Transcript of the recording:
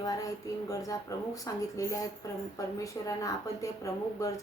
हे तीन गरजा प्रमुख सांगितलेल्या आहेत परमेश्वरांना. आपण ते प्रमुख गरजा.